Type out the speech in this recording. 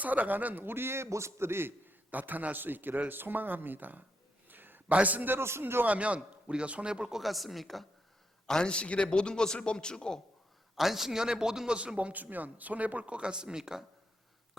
살아가는 우리의 모습들이 나타날 수 있기를 소망합니다. 말씀대로 순종하면 우리가 손해볼 것 같습니까? 안식일에 모든 것을 멈추고 안식년에 모든 것을 멈추면 손해볼 것 같습니까?